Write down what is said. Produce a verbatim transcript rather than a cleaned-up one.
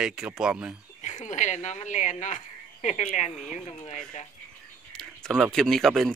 กระปอมเลย เมื่อยแล้วเนาะมันแลนเนาะ แลนหนีมันก็เมื่อยจ้ะ สำหรับคลิปนี้ก็เป็น